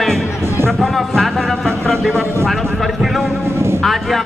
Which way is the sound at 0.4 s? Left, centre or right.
Right.